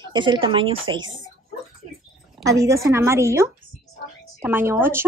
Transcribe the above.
Es el tamaño 6. Adidas en amarillo, tamaño 8.